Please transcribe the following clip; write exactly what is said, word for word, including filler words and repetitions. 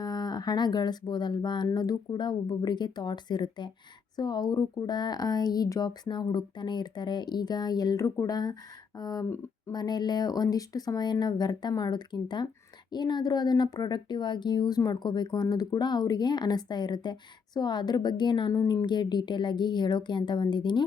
ಹಣ ಗಳಿಸ್ಬೋದಲ್ವಾ ಅನ್ನೋದು ಕೂಡ ಒಬ್ಬೊಬ್ಬರಿಗೆ ಥಾಟ್ಸ್ ಇರುತ್ತೆ. ಸೊ ಅವರು ಕೂಡ ಈ ಜಾಬ್ಸ್ನ ಹುಡುಕ್ತಾನೆ ಇರ್ತಾರೆ. ಈಗ ಎಲ್ಲರೂ ಕೂಡ ಮನೆಯಲ್ಲೇ ಒಂದಿಷ್ಟು ಸಮಯನ ವ್ಯರ್ಥ ಮಾಡೋದಕ್ಕಿಂತ ಏನಾದರೂ ಅದನ್ನು ಪ್ರೊಡಕ್ಟಿವ್ ಆಗಿ ಯೂಸ್ ಮಾಡ್ಕೋಬೇಕು ಅನ್ನೋದು ಕೂಡ ಅವರಿಗೆ ಅನ್ನಿಸ್ತಾ ಇರುತ್ತೆ. ಸೊ ಅದ್ರ ಬಗ್ಗೆ ನಾನು ನಿಮಗೆ ಡೀಟೇಲಾಗಿ ಹೇಳೋಕೆ ಅಂತ ಬಂದಿದ್ದೀನಿ.